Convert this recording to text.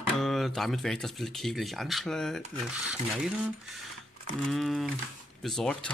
Damit werde ich das ein bisschen kegelig anschneiden. Besorgt